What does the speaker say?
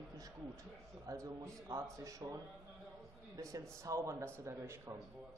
Nicht gut. Also muss AC schon ein bisschen zaubern, dass sie da durchkommen.